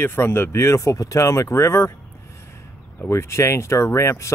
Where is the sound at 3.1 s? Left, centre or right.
Left.